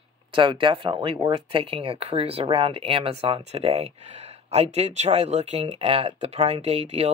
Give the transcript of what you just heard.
So definitely worth taking a cruise around Amazon today. I did try looking at the Prime Day deals.